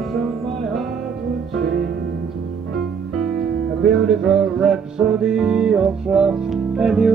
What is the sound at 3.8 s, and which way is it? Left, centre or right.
Music, centre.